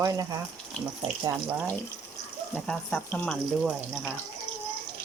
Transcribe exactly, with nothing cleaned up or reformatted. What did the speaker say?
อยนะคะเอามาใส่จานไว้ นะคะซับน้ำมันด้วยนะคะ